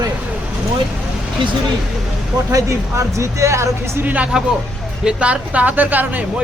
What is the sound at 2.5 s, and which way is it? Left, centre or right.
Speech, right.